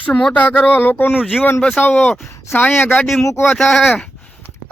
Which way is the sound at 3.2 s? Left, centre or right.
Left.